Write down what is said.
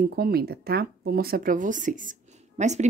Encomenda, tá? Vou mostrar pra vocês. Mas primeiro,